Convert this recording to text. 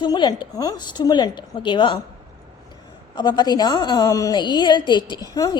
Stimulant. ஓகேவா? அப்புறம் பார்த்தீங்கன்னா ஈரல் தேற்றி.